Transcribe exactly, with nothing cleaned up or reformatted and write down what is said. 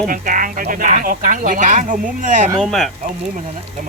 กลางๆไปก็ได้ ออกกลาง ไม่กลางเขามุมนั่นแหละ มุมอ่ะ เขามุมมันนะ